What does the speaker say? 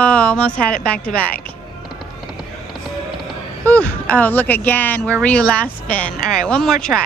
Almost had it back to back. Whew. Oh, look again. Where were you last spin? All right, one more try.